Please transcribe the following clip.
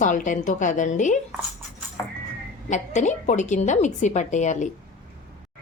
Salt ఎంతో కాదండి, మెత్తని పొడి కింద మిక్సీ పట్టేయాలి.